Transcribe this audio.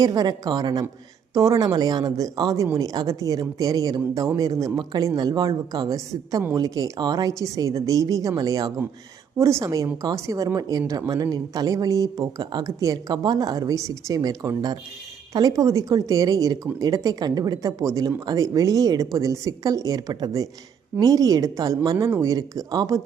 பெயர் வர காரணம்: தோரணமலையானது ஆதிமுனி அகத்தியரும் தேரையரும் தவமிருந்து மக்களின் நல்வாழ்வுக்காக சித்த மூலிகை ஆராய்ச்சி செய்த தெய்வீக மலையாகும். ஒரு சமயம் காசிவர்மன் என்ற மன்னனின் தலைவலியை போக்க அகத்தியர் கபால அறுவை சிகிச்சை மேற்கொண்டார். தலைப்பகுதிக்குள் தேரை இருக்கும் இடத்தை கண்டுபிடித்த போதிலும் அதை வெளியே எடுப்பதில் சிக்கல் ஏற்பட்டது. மீறி எடுத்தால் மன்னன் உயிருக்கு ஆபத்து.